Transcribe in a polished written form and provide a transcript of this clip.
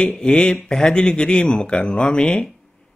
ඒ පැහැදිලි කිරීමම කරනවා මේ.